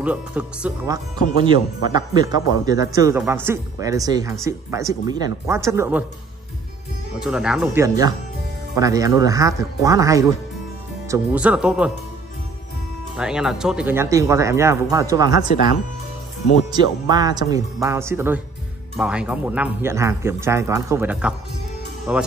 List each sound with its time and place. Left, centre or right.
0.0 s speech: centre
1.4 s speech: centre
7.2 s speech: centre
13.2 s speech: centre
16.7 s speech: centre